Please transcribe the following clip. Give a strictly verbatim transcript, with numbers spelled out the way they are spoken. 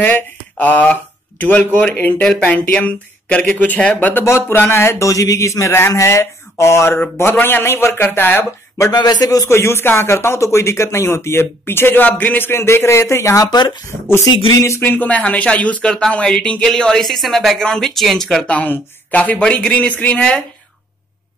है, dual core Intel Pentium करके कुछ है, मतलब बहुत पुराना है, दो जीबी की इसमें रैम है और बहुत बढ़िया नहीं वर्क करता है अब, बट मैं वैसे भी उसको यूज कहाँ करता हूँ तो कोई दिक्कत नहीं होती है। पीछे जो आप ग्रीन स्क्रीन देख रहे थे यहाँ पर, उसी ग्रीन स्क्रीन को मैं हमेशा यूज करता हूँ एडिटिंग के लिए और इसी से मैं बैकग्राउंड भी चेंज करता हूँ। काफी बड़ी ग्रीन स्क्रीन है।